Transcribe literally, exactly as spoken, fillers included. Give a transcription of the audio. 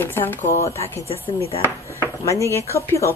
괜찮고 다 괜찮습니다. 만약에 커피가